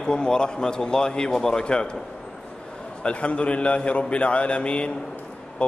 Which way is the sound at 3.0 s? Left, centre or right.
Left.